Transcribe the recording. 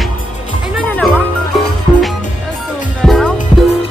ไอ้นั่นอยู่ไหนวะ ซูมแล้ว